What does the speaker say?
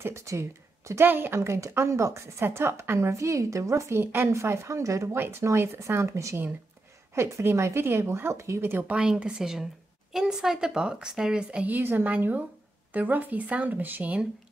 Tips 2. Today I'm going to unbox, set up and review the Roffie N500 white noise sound machine. Hopefully my video will help you with your buying decision. Inside the box there is a user manual, the Roffie sound machine,